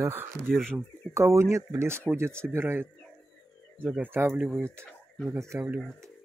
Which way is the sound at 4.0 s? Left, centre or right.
Right.